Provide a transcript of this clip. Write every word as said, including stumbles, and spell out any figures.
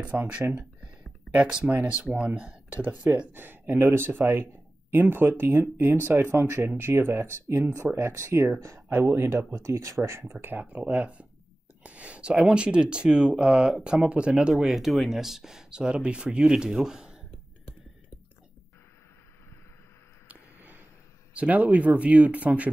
Function x minus one to the fifth. And notice if I input the, in, the inside function g of x in for x here, I will end up with the expression for capital F. So I want you to, to uh, come up with another way of doing this, so that'll be for you to do. So now that we've reviewed function